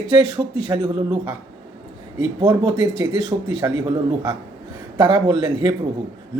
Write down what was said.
চেয়ে শক্তিশালী হলো লোহা, এই পর্বতের চেয়ে শক্তিশালী হলো লোহা। তারা বললেন, হে প্রভু,